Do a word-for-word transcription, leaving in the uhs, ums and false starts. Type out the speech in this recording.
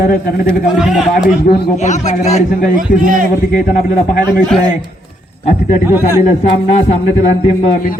कर्णदेवी कावडी संघ बावीस गुण, गोपालकृष्ण आगरवाडी संघ एकतीस गुणांवरती खेळताना आपल्याला पाहायला मिळतोय. अतितटीचा चाललेला सामना, सामन्यातील अंतिम मिनिट.